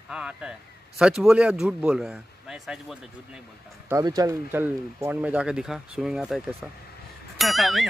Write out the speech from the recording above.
हाँ आता है। सच बोले या झूठ बोल रहे हैं? मैं सच बोलता, झूठ नहीं बोलता। तो अभी चल चल पॉन्ड में जाके दिखा, स्विमिंग आता है कैसा। अभी।